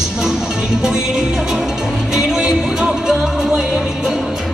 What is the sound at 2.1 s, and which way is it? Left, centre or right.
Music, centre.